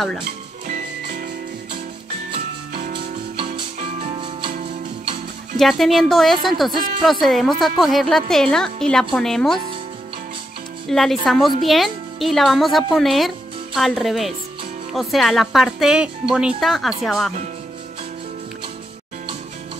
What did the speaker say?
Ya teniendo eso, entonces procedemos a coger la tela y la ponemos, la alisamos bien y la vamos a poner al revés, o sea, la parte bonita hacia abajo.